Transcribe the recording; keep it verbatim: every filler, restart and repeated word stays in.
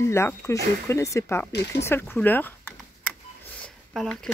Là, que je connaissais pas. Il n'y a qu'une seule couleur. Alors,